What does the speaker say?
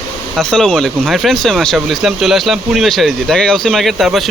আসসালামু আলাইকুম, hi friends, আমি আশরাফুল ইসলাম চলে আসলাম পূর্ণিমা শাড়িজি, ঢাকা গাউসিয়া মার্কেট, তার পাশে।